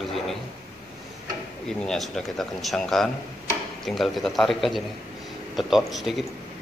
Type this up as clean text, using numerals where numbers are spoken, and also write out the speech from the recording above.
Di sini ininya sudah kita kencangkan, tinggal kita tarik aja nih, betot sedikit.